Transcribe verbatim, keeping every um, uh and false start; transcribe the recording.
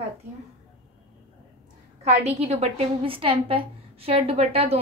आती हूँ। खाड़ी की दुपट्टे में भी स्टैम्प है, शर्ट दुपट्टा दोनों।